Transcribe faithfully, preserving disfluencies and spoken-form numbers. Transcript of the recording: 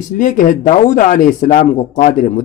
इसलिए कि दाऊद अलैहिस्सलाम को कादिर।